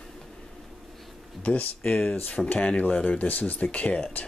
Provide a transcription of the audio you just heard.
This is from Tanny Leather. This is the Ket.